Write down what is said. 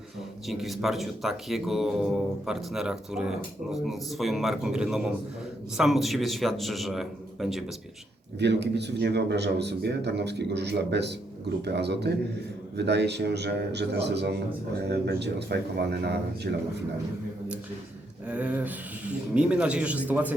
Dzięki wsparciu takiego partnera, który swoją marką i renomą sam od siebie świadczy, że będzie bezpiecznie. Wielu kibiców nie wyobrażało sobie tarnowskiego żużla bez Grupy Azoty. Wydaje się, że ten sezon będzie odfajkowany na zielono finalnie. Miejmy nadzieję, że sytuacja